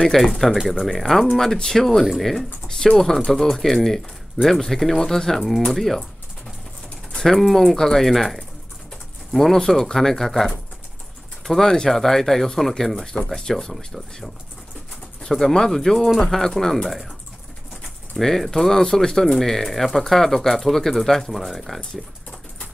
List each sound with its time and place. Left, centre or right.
0.1 s speech: centre
7.2 s speech: centre
18.1 s speech: centre